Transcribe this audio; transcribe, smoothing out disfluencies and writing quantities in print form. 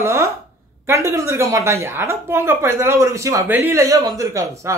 கண்டுக்கிட்டு இருக்க மாட்டாங்க. அட போங்கப்பா, இதெல்லாம் ஒரு விஷயம், வெளியிலேயே வந்திருக்காது சார்.